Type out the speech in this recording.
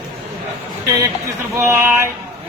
31 रुपये.